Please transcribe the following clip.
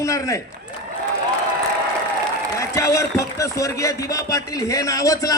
नाही. त्याच्यावर फक्त स्वर्गीय दिबा पाटील हे नावच.